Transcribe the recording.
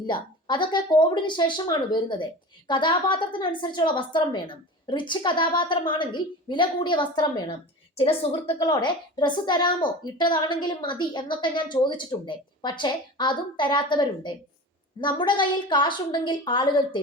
ഇല്ല. അതൊക്കെ കോവിഡിന് ശേഷമാണ് വരുന്നത്. കഥാപാത്രത്തിനനുസരിച്ചുള്ള വസ്ത്രം വേണം. റിച്ച് കഥാപാത്രമാണെങ്കിൽ വില കൂടിയ വസ്ത്രം വേണം. ചില സുഹൃത്തുക്കളോട് ഡ്രസ്സ് തരാമോ, ഇട്ടതാണെങ്കിലും മതി എന്നൊക്കെ ഞാൻ ചോദിച്ചിട്ടുണ്ട്. പക്ഷേ അതും തരാത്തവരുണ്ട്. നമ്മുടെ കയ്യിൽ കാശുണ്ടെങ്കിൽ ആളുകൾ തരും.